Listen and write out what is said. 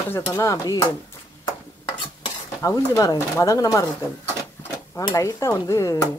சேர்த்தோம்னா அப்படியே அவிஞ்ச மாதிரி இருக்கும், வதங்கின மாதிரி இருக்காது. ஆனால் லைட்டாக வந்து.